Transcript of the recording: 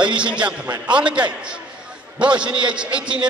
Ladies and gentlemen, on the gates, boys in the age 18.